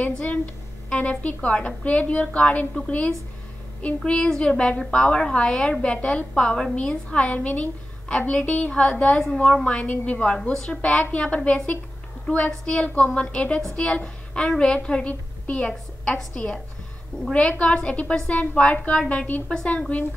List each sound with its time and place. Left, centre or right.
0.0 s a woman's voice: left